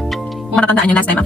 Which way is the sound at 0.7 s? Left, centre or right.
Left.